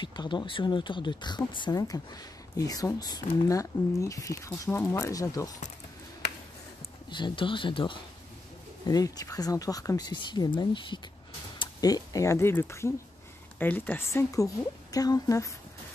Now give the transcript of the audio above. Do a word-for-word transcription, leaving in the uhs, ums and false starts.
Pardon, sur une hauteur de trente-cinq. Et ils sont magnifiques. Franchement, moi, j'adore. J'adore, j'adore. Regardez les petits présentoirs comme ceci, il est magnifique. Et regardez le prix, elle est à cinq euros quarante-neuf.